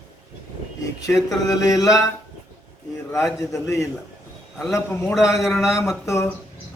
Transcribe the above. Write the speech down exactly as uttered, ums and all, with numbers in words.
ಈ ಕ್ಷೇತ್ರದಲ್ಲೂ ಇಲ್ಲ, ಈ ರಾಜ್ಯದಲ್ಲೂ ಇಲ್ಲ. ಅಲ್ಲಪ್ಪ ಮೂಡ ಹಗರಣ ಮತ್ತು.